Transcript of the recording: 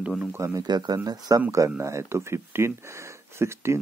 दोनों को हमें क्या करना है, सम करना है। तो 15 16।